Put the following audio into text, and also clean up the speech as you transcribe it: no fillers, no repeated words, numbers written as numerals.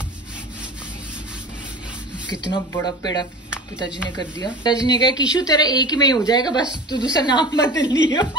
कितना बड़ा पेड़ा पिताजी ने कर दिया। पिताजी ने कहा किशु तेरा एक ही में ही हो जाएगा बस, तू दूसरा नाम मत लियो।